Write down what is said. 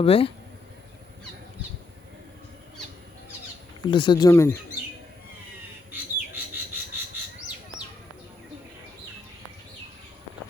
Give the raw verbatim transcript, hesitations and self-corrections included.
হবে। এটা হচ্ছে জমিন।